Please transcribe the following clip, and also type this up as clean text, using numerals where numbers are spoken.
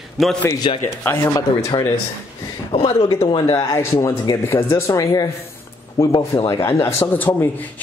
North Face jacket. I am about to return this. I'm about to go get the one that I actually want to get because this one right here, we both feel like I know something told me.